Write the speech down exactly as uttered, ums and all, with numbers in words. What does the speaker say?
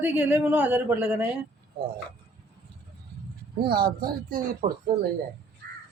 गेले म्हणून आजारी पडलं का नाही? होय. नाही, आजार ते पडतं लय आहे.